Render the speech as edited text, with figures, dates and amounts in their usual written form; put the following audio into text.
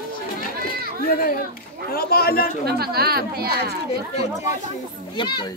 Yep.